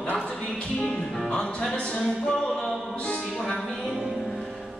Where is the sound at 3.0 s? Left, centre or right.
Centre.